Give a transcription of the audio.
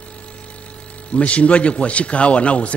Mmeshindwaje kuwashika hawa wanaohusika?